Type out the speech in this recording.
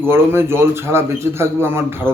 গরমে জল ছাড়া বেঁচে থাকবে আমার ধারণা।